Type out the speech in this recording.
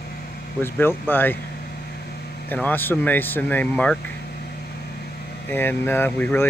Was built by an awesome mason named Mark, and we really